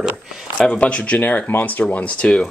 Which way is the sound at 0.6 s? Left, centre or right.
Left.